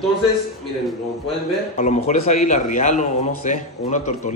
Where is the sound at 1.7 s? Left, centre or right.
Centre.